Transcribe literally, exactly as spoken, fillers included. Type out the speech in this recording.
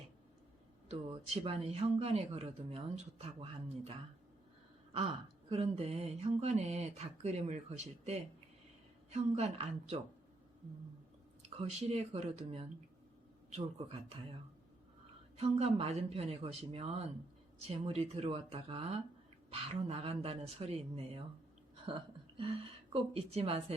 또 집안의 현관에 걸어두면 좋다고 합니다. 아, 그런데 현관에 닭그림을 거실 때 현관 안쪽 음, 거실에 걸어두면 좋을 것 같아요. 현관 맞은편에 거시면 재물이 들어왔다가 바로 나간다는 설이 있네요. 꼭 잊지 마세요.